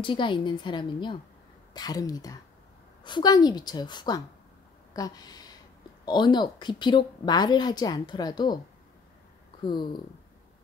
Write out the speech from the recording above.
지가 있는 사람은요, 다릅니다. 후광이 비쳐요. 후광. 그러니까 언어, 비록 말을 하지 않더라도 그